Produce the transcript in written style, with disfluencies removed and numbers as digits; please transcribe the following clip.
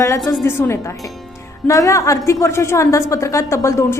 कोसळल्याचंच दिसून येत आहे. नव्या आर्थिक वर्षाच्या अंदाजपत्रकात तब्बल 200.